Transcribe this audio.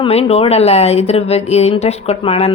Mind ಓಡಲ್ಲ, ಇದ್ರ ಬಗ್ಗೆ interest ಕೊಟ್ಟು ಮಾಡೋಣ.